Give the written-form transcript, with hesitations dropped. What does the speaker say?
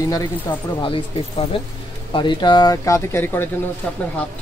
ইনারে কিন্তু আপনারা ভালো স্পেস পাবেন। আর এটা কাঁধে ক্যারি করার জন্য হচ্ছে আপনার হাত।